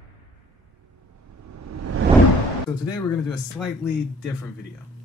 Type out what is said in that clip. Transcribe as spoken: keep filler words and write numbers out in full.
So today we're gonna do a slightly different video.